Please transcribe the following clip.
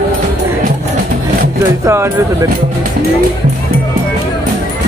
Isa-isa ano sa.